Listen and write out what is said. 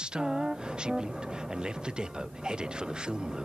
Star. She blinked and left the depot, headed for the film.